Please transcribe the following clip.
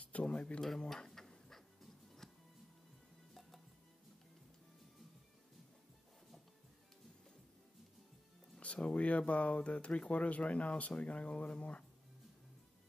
Still maybe a little more. So we are about 3/4 right now, so we're gonna go a little more.